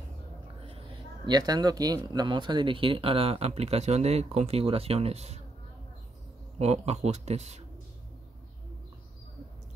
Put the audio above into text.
Ya estando aquí, la vamos a dirigir a la aplicación de configuraciones o ajustes.